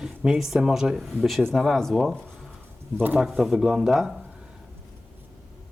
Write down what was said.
Miejsce może by się znalazło, bo tak to wygląda.